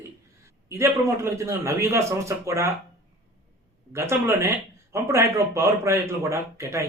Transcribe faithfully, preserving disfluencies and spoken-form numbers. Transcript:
ఇదే ప్రమోటర్లకు చెందిన నవయుగ సంస్థకు కూడా గతంలోనే pumped hydro power ప్రాజెక్టులు కూడా కేటాయించారు.